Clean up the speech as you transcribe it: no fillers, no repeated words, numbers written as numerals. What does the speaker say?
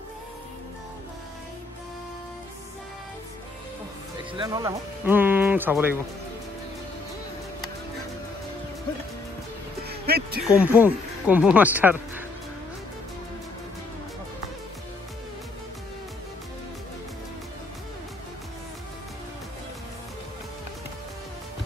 Accident হ'ল। চাব লাগিব। Kung fu master.